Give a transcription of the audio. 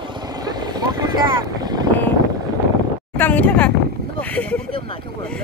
Tam wngkha kha.